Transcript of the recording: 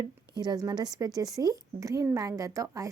ఈరోజు మన రెసిపీ వచ్చేసి గ్రీన్ మ్యాంగోతో ఐస్.